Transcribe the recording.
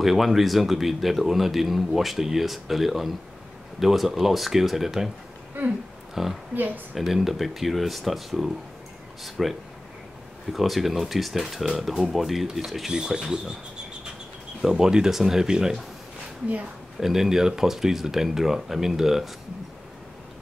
Okay, one reason could be that the owner didn't wash the ears earlier on. There was a lot of scales at that time. Huh? Yes. And then the bacteria starts to spread. Because you can notice that the whole body is actually quite good. Huh? The body doesn't have it, right? Yeah. And then the other possibility is the dandruff. I mean the